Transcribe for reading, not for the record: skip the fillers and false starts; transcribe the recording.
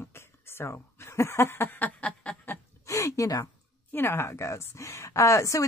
So, you know how it goes. So